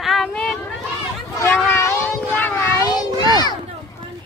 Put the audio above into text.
Amin. Yang lain, yang lain, no.